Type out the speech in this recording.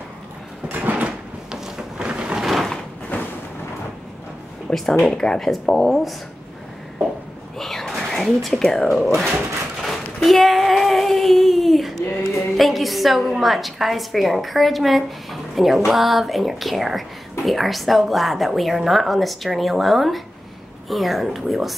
We still need to grab his bowls. And we're ready to go. Yay! Yay, yay, Thank you so much, guys, for your encouragement and your love and your care. We are so glad that we are not on this journey alone, and we will